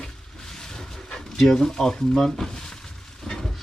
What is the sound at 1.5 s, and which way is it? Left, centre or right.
Speech, centre.